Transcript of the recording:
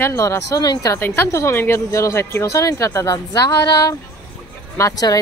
Allora, sono entrata, intanto sono in via Ruggero Settimo, sono entrata da Zara, ma c'era